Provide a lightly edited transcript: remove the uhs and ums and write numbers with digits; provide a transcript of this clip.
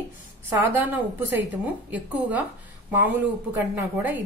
సాధారణ ఉప్పు సైతము ఎక్కువగా మామూలు ఉప్పు కన్నా కూడా.